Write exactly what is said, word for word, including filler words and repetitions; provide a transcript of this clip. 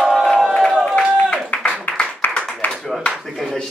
Yeah, I think.